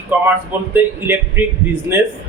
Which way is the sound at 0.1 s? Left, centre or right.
Centre.